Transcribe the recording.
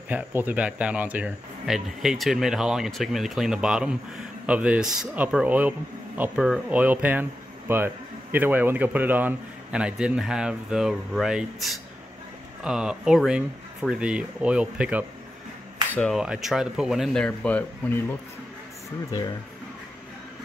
Bolt it back down onto here. I'd hate to admit how long it took me to clean the bottom of this upper oil pan, but either way, I went to go put it on, and I didn't have the right O-ring for the oil pickup. So I tried to put one in there, but when you look through there,